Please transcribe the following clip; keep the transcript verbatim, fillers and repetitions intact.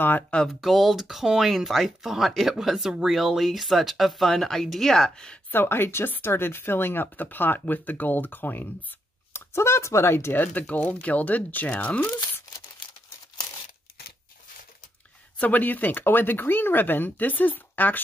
Thought of gold coins. I thought it was really such a fun idea. So I just started filling up the pot with the gold coins. So that's what I did, the gold gilded gems. So what do you think? Oh, and the green ribbon, this is actually